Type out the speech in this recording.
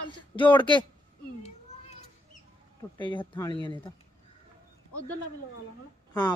جوڑ کے۔ ٹٹے جیہے ہتھاں والیاں نیں تاں۔ ادھرلا وی لوا لا ہن۔ ہاں۔